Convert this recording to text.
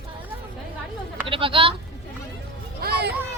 इकडे बघा.